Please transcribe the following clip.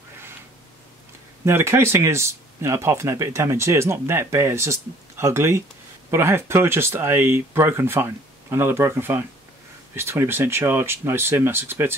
Now the casing is, you know, apart from that bit of damage there, it's not that bad, it's just ugly. But I have purchased a broken phone, another broken phone. It's 20% charged, no SIM as expected.